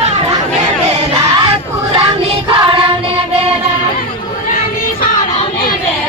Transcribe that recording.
बेला कुराउनी खडाउने बेला।